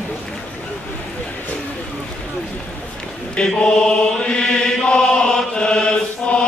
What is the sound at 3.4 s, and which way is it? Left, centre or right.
Chant, centre.